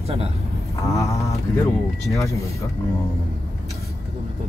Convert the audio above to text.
잖아. 아, 그대로 진행하신 겁니까? 그래도 또.